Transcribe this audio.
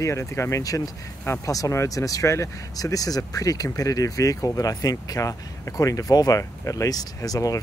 I don't think I mentioned, plus on roads in Australia. So this is a pretty competitive vehicle that I think, according to Volvo at least, has a lot of